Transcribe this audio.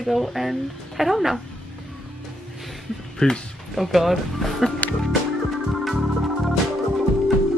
Go and head home now. Peace. Oh God.